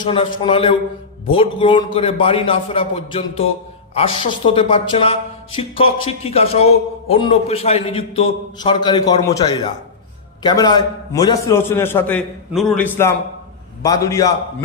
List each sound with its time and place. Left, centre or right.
0.0 s a man's voice: centre